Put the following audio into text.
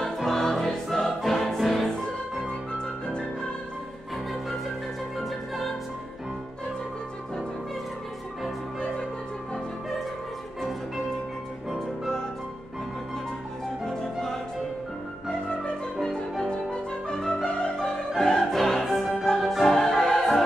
Wildest of dances. To the pitter, pitter, pitter, patter, and the clatter, clatter, clatter, clatter, clatter, clatter, clatter, pitter, pitter, patter, clatter, clatter, clatter, pitter, pitter, pitter, pitter, patter, and the clatter, clatter, clatter, clatter, pitter, pitter, pitter, patter, pitter, patter, patter. We'll dance on the cherries.